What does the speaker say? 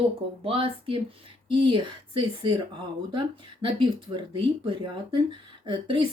Ковбаски. І цей сир Гауда, напівтвердий, Пирятин, 300.